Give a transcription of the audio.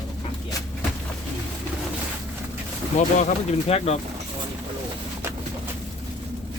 มะขามเปียก บอบอครับมันจะเป็นแพ็คดอก ออนิโคโล